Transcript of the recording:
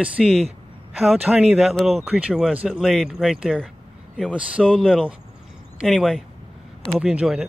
To see how tiny that little creature was that laid right there. It was so little. Anyway, I hope you enjoyed it.